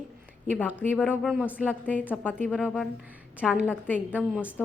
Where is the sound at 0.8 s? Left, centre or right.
Centre.